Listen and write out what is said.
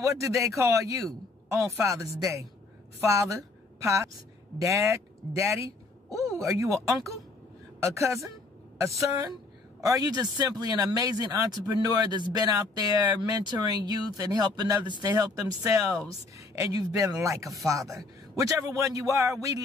What do they call you on Father's Day? Father, Pops, Dad, Daddy? Ooh, are you an uncle, a cousin, a son? Or are you just simply an amazing entrepreneur that's been out there mentoring youth and helping others to help themselves, and you've been like a father? Whichever one you are, we